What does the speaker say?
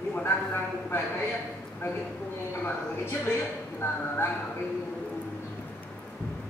Nhưng mà đang về cái gọi là cái triết lý ấy, thì là đang ở cái.